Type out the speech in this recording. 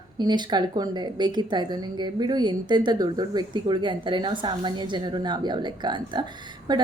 ನೀನು ಎಷ್ಟು ಕಳ್ಕೊಂಡೆ, ಬೇಕಿತ್ತಾ ಇದು ನಿನಗೆ, ಬಿಡು, ಎಂತೆಂಥ ದೊಡ್ಡ ದೊಡ್ಡ ವ್ಯಕ್ತಿಗಳಿಗೆ ಅಂತಾರೆ, ನಾವು ಸಾಮಾನ್ಯ ಜನರು, ನಾವು ಯಾವ ಲೆಕ್ಕ ಅಂತ. ಬಟ್.